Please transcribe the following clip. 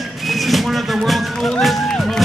This is one of the world's oldest and most